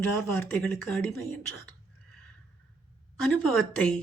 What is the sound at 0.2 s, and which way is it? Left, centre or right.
Speech, centre.